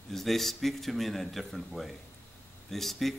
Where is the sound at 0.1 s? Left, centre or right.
Centre.